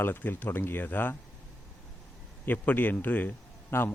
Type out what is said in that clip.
காலத்தில் தொடங்கியதா, எப்படி என்று நாம்